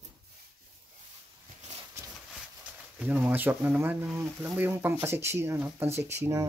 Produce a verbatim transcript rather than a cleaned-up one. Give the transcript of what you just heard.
Ayun, mga short na naman. Alam mo yung pampaseksi, ano, pansexy na.